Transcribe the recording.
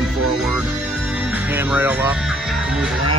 Forward, handrail up to move around.